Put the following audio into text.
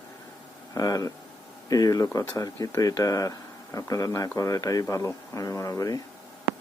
আর এই হলো কথা আর কি। তো এটা আপনারা না করাটাই ভালো আমি মনে করি।